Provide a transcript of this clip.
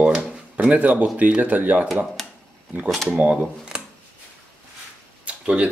Prendete la bottiglia e tagliatela in questo modo. Togliete.